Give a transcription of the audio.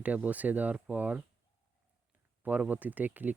এটা বসিয়ে দেওয়ার পর পরবর্তীতে ক্লিক।